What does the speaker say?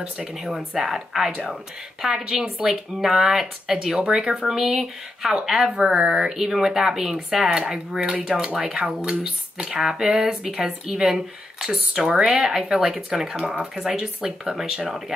Lipstick, and who wants that? I don't. Packaging's like not a deal breaker for me. However, even with that being said, I really don't like how loose the cap is, because even to store it, I feel like it's gonna come off because I just like put my shit all together.